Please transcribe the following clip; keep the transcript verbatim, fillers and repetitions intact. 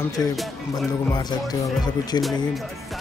से बंदों को मार सकते हो, ऐसा कोई चिल नहीं है।